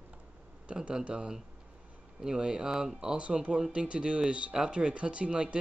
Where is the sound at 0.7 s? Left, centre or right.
Right.